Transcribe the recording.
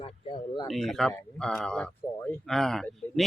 นี่ครับ รากฝอย นี่